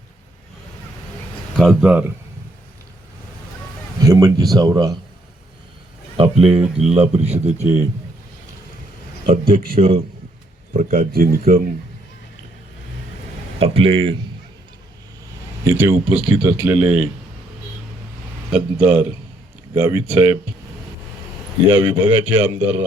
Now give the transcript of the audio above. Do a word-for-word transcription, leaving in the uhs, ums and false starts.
खासदार हेमंतजी सावरा, आपले जिल्हा परिषदेचे अध्यक्ष प्रकाशजी निकम, आपले इथे उपस्थित असलेले आमदार गावित साहेब, या विभागाचे आमदार.